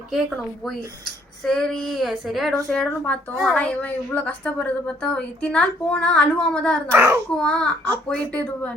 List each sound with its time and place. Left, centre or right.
0.1 s speech: centre
2.7 s a woman's voice: centre
6.9 s a child's voice: right
7.3 s a woman's voice: centre